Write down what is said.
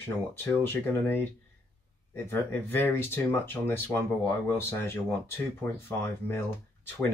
On what tools you're going to need. It varies too much on this one, but what I will say is you'll want 2.5 mil twin.